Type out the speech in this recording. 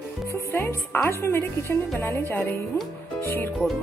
So friends, आज मैं मेरे किचन में बनाने जा रही हूँ शीर कोरमा।